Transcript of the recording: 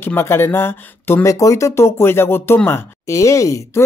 Makarena, tumiko itu tukwija gutuma. Ii,